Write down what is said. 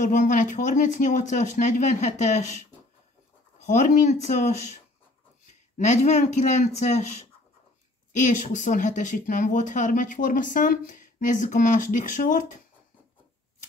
Sorban van egy 38-as, 47-es, 30-as, 49-es és 27-es, itt nem volt három egyforma szám. Nézzük a második sort.